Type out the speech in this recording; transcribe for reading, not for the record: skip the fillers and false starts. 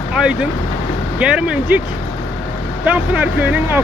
Aydın, Germencik, Tanpınar Köyü'nün.